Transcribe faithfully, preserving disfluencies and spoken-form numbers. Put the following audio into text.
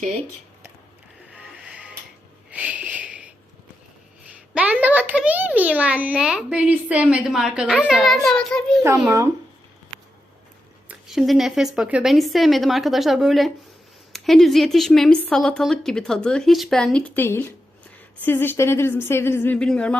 Çek. Ben de batabilir miyim anne? Ben hiç sevmedim arkadaşlar. Anne, ben de batabilir miyim? Tamam. Şimdi nefes bakıyor. Ben hiç sevmedim arkadaşlar. Böyle henüz yetişmemiş salatalık gibi tadı. Hiç benlik değil. Siz hiç denediniz mi, sevdiniz mi bilmiyorum.